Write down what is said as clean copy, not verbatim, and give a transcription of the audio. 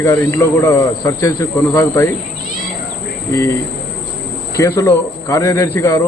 గారి ఇంట్లో కూడా సెర్చెస్ కొనసాగుతాయి. ఈ కేసులో కార్యదర్శి గారు.